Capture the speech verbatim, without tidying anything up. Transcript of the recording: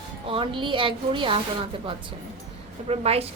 Only এক ভরি আট আনাতে পাচ্ছেন। তারপরে বাইশ।